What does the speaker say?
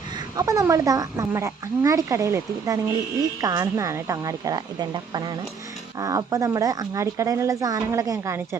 അപ്പോൾ നമ്മളിതാ നമ്മുടെ അങ്ങാടിക്കടയിലെത്തി. ഇതാ നിങ്ങൾ ഈ കാണുന്നതാണ് കേട്ടോ അങ്ങാടിക്കട. ഇതെന്റെ അപ്പനാണ്. അപ്പോൾ നമ്മുടെ അങ്ങാടിക്കടയിലുള്ള സാധനങ്ങളൊക്കെ ഞാൻ കാണിച്ചു.